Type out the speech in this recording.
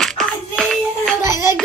I see you.